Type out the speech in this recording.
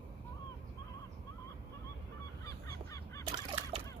(no speech)